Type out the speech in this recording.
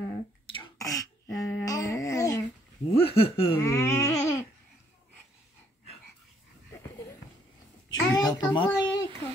Woohoo! Should we help him up?